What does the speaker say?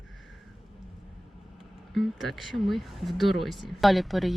Так що ми в дорозі. Далі.